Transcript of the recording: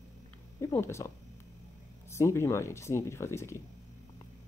E pronto, pessoal. Simples demais, gente. Simples de fazer isso aqui.